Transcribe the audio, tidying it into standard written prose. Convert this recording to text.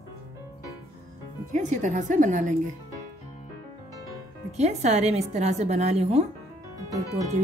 देखिए इसी तरह से बना लेंगे। देखिए सारे मैं इस तरह से बना ली हूँ, आपको तोड़ के।